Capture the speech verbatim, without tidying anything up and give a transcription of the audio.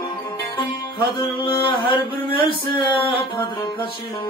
Kadırlı her bir narsa kadri kaçır.